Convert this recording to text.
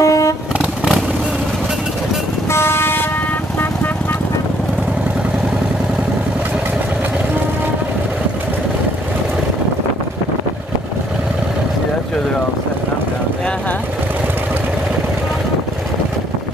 See, that's where they're all setting up down there. Uh-huh.